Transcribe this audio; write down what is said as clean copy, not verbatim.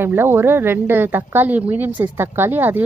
டைமில் ஒரு 2 தக்காளி, மீடியம் சைஸ் தக்காளி அதையும்.